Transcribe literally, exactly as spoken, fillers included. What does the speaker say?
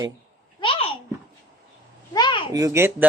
Where? Where? You get the